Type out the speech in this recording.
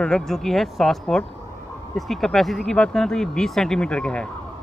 Product जो कि है सॉस पॉट। इसकी कैपेसिटी की बात करें तो ये 20 सेंटीमीटर का है।